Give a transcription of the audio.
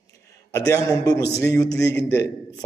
അദ്ദേഹം മുമ്പ് മുസ്ലിം യൂത്ത് ലീഗിന്റെ.